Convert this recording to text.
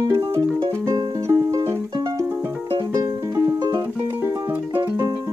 (no speech)